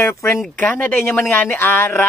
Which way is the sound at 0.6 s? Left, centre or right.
Left.